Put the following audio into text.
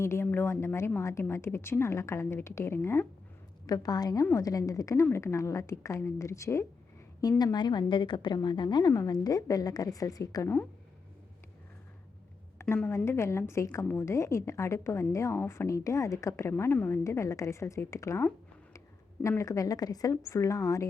Medium low அந்த மாதிரி மாற்றி மாற்றி வச்சு நல்லா கலந்து விட்டுட்டே இருங்க. இப்போ பாருங்கள், முதல்ல இருந்ததுக்கு நம்மளுக்கு நல்லா திக்காய் வந்துருச்சு. இந்த மாதிரி வந்ததுக்கப்புறமா தாங்க நம்ம வந்து வெள்ளை கரைசல் சேர்க்கணும். நம்ம வந்து வெல்லம் சேர்க்கும் போது இது அடுப்பை வந்து ஆஃப் பண்ணிவிட்டு அதுக்கப்புறமா நம்ம வந்து வெள்ளை கரைசல் சேர்த்துக்கலாம். நம்மளுக்கு வெள்ளை கரைசல் ஃபுல்லாக ஆறி.